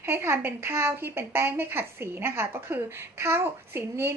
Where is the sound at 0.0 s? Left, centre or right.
Right.